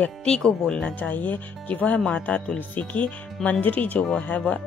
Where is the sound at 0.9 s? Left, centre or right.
Left.